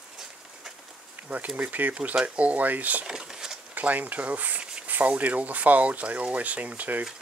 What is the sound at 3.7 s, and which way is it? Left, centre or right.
Speech, right.